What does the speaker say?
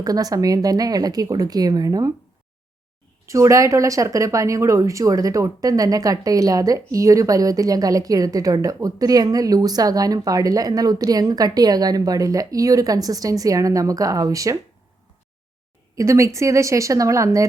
കൊടുക്കുന്ന സമയം തന്നെ ഇളക്കി കൊടുക്കുകയും വേണം. ചൂടായിട്ടുള്ള ശർക്കര പാനിയും കൂടെ ഒഴിച്ചു കൊടുത്തിട്ട് ഒട്ടും തന്നെ കട്ടയില്ലാതെ ഈ ഒരു പരുവത്തിൽ ഞാൻ കലക്കി എടുത്തിട്ടുണ്ട്. ഒത്തിരി അങ്ങ് ലൂസാകാനും പാടില്ല, എന്നാൽ ഒത്തിരി അങ്ങ് കട്ടിയാകാനും പാടില്ല. ഈ ഒരു കൺസിസ്റ്റൻസിയാണ് നമുക്ക് ആവശ്യം. ഇത് മിക്സ് ചെയ്ത ശേഷം നമ്മൾ അന്നേരം